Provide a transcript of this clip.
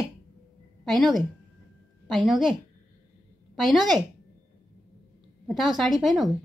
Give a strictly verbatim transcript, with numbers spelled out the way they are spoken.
पहनोगे पहनोगे पहनोगे? बताओ, साड़ी पहनोगे?